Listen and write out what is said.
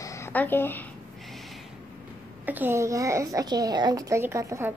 Oke. Oke guys, oke, lanjut aja ke atas.